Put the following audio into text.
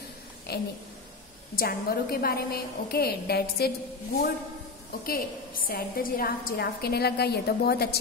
यानी जानवरों के बारे में। Okay, that's it good, okay, said the giraffe. Giraffe कहने लगा ये तो बहुत अच्छी।